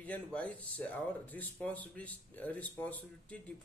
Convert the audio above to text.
Wise और responsibility.